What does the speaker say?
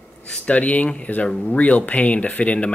Studying is a real pain to fit into my